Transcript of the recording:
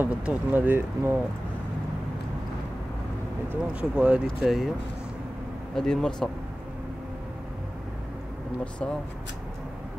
بالضبط ما نشوفوا هذه حتى هي، هذه المرسى. المرسى.